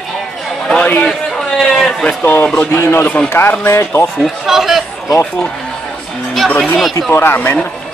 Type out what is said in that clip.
Poi questo brodino con carne, tofu, un brodino tipo ramen.